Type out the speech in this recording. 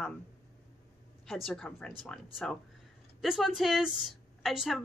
head circumference one. So this one's his. I just have a